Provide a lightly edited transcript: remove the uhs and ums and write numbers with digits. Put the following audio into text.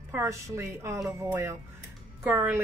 Parsley, olive oil, garlic.